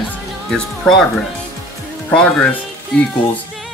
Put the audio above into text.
Is progress. Progress equals